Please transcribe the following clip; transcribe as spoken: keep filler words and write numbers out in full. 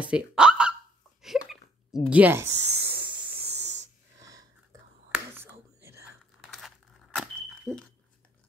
See, oh, yes. Come on, let's open it up.